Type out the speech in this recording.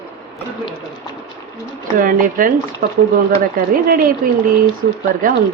చూడండి ఫ్రెండ్స్, పప్పు గోంగూర curry ready అయిపోయింది. సూపర్గా ఉంది.